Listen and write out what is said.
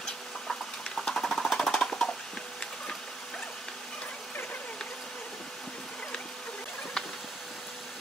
(no speech)